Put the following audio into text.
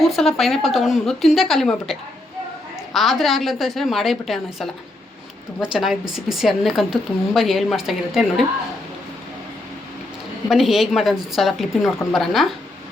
3 ಸಲ ಪೈನಾಪಲ್ ತೊಗೊಂಡು ಬಂದು ತಿಂದೇ ಖಾಲಿ ಮಾಡಿಬಿಟ್ಟೆ. ಆದರೆ ಆಗಲಿ ಅಂತ ಸಲ ಮಾಡೇ ಬಿಟ್ಟೆ ನಾನು ಈ ಸಲ. ತುಂಬ ಚೆನ್ನಾಗಿ ಬಿಸಿ ಬಿಸಿ ಅನ್ನಕ್ಕಂತೂ ತುಂಬ ಹೇಳಿ ಮಾಡ್ದಾಗಿರುತ್ತೆ ನೋಡಿ. ಬನ್ನಿ, ಹೇಗೆ ಮಾಡೋದು ಒಂದು ಸಲ ಕ್ಲಿಪ್ಪಿಂಗ್ ನೋಡ್ಕೊಂಡು ಬರೋಣ.